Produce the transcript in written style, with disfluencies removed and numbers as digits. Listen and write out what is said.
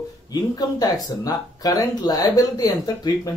Income tax ಅನ್ನ current liability ಅಂತ treatment.